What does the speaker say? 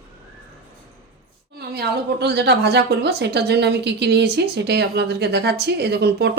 আমি আলু পটল যেটা ভাজা করব সেটার জন্য আমি কি কি নিয়েছি সেটাই আপনাদেরকে দেখাচ্ছি। এই দেখুন পটল।